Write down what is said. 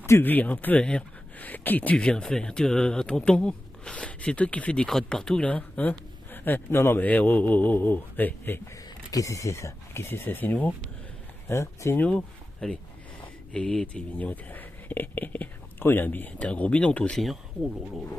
Tu viens faire? Qui tu viens faire? Tu tonton? C'est toi qui fais des crottes partout, là, hein? Non, non, mais oh, oh, oh, oh, hey, hey. Qu'est-ce que c'est ça? Qu'est-ce que c'est ça? C'est nouveau? Hein? C'est nouveau? Allez. Eh, t'es mignon. Oh, t'as un gros bidon, toi aussi, hein? Oh là là.